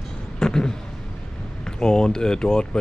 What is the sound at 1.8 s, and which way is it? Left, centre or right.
Speech, centre.